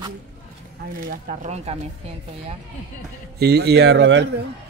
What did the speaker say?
Ay, no, ya está ronca me siento ya. Y a Roberto.